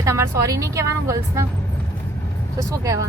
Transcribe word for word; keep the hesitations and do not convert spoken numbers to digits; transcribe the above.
તમારે સોરી નહીં કહેવાનું ગર્લ્સના? તો શું કહેવાનું?